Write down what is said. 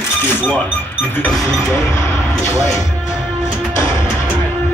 Guess what? You get a free game. You're playing.